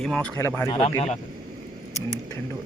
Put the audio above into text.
हे मांस खायला भारीच वाटेल. थंड.